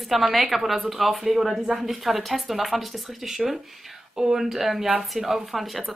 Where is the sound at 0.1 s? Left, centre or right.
Centre.